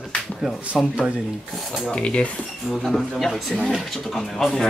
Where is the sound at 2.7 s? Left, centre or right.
Centre.